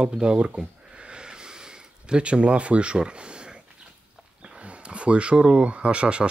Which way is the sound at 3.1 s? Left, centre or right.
Right.